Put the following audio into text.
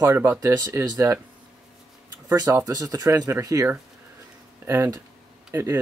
Part about this is that, first off, this is the transmitter here, and it